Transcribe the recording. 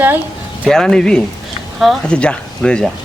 যাই। পেয়ারা নিবি? হ্যাঁ। আচ্ছা যা, লয়ে যা।